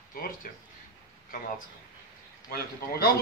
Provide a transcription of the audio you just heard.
Торте канадском. Ваня, ты помогал?